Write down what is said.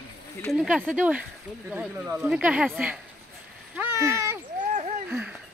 Enika ase de. Enika ase.